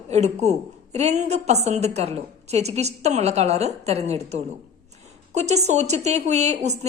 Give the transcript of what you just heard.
എടുക്കൂ. രംഗ് പസന്ത് കർലോ. ചേച്ചിക്ക് ഇഷ്ടമുള്ള കളറ് തിരഞ്ഞെടുത്തോളൂ. കുച്ച് സോച്ചത്തെ ഹുയെ.